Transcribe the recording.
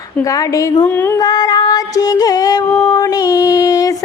गाडी घुंगराची घेऊनी.